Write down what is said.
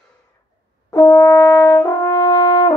(no speech)